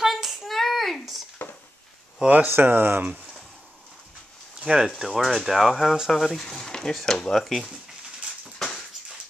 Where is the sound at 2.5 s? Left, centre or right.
Right.